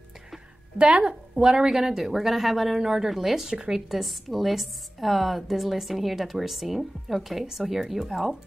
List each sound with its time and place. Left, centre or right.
0.7 s a woman's voice: right
1.0 s a woman's voice: centre